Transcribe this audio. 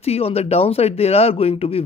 See, on the downside, there are going to be